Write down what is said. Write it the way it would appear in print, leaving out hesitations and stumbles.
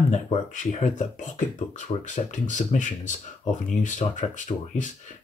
Network, she heard that Pocket Books were accepting submissions of new Star Trek stories.